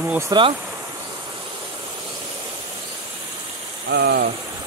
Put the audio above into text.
Mostra.